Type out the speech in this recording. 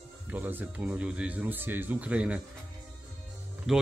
Dolaze puno ljudi iz Rusije, iz Ukrajine.